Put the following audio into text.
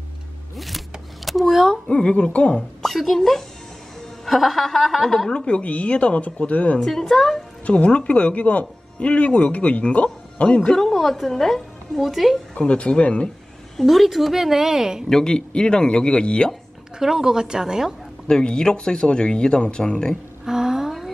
뭐야? 왜 그럴까? 죽인데? 나 물 높이 여기 2에다 맞췄거든. 진짜? 잠깐, 물 높이가 여기가 1, 2고 여기가 2인가? 아닌데? 그런 거 같은데? 뭐지? 그럼 내가 2배 했네? 물이 2배네. 여기 1이랑 여기가 2야? 그런 거 같지 않아요? 나 여기 2라고 써있어가지고 2에다 맞췄는데. 아.